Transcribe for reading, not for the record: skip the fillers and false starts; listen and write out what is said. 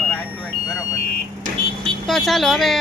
તો ચાલો હવે.